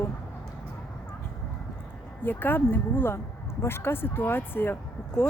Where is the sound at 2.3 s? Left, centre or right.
Left.